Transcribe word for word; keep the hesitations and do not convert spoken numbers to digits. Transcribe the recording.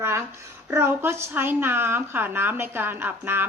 รั้ง เราก็ใช้น้ำค่ะน้ำในการอาบน้ำ